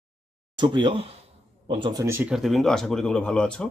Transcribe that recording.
সুপ্রিয় পঞ্চম শ্রেণীর শিক্ষার্থীবৃন্দ, আশা করি তোমরা ভালো আছো।